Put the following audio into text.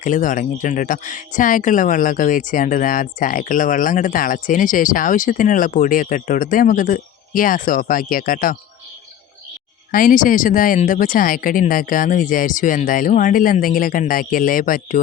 തുടങ്ങിയിട്ടുണ്ട് കേട്ടോ. ചായക്കുള്ള വെള്ളമൊക്കെ വെച്ചാണ്ട് ഇതാ ചായക്കുള്ള വെള്ളം അങ്ങോട്ട് തിളച്ചതിന് ശേഷം ആവശ്യത്തിനുള്ള പൊടിയൊക്കെ ഇട്ട് കൊടുത്ത് നമുക്കിത് ഗ്യാസ് ഓഫാക്കിയേക്കാം കേട്ടോ. അതിന് ശേഷം ഇതാ എന്താ ചായക്കടി ഉണ്ടാക്കുകയെന്ന് വിചാരിച്ചു. എന്തായാലും വേണ്ടില്ല, എന്തെങ്കിലുമൊക്കെ ഉണ്ടാക്കിയല്ലേ പറ്റൂ.